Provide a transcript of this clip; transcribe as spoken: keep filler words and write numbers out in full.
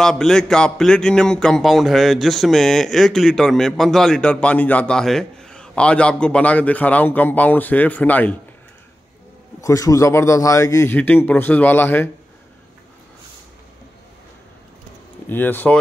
Black का platinum compound है जिसमें एक लीटर में पंद्रह लीटर पानी जाता है। आज आपको बना के दिखा रहा हूँ कंपाउंड से फिनाइल। खुशबू ज़बरदस्त आएगी, हीटिंग प्रोसेस वाला है। ये सौ।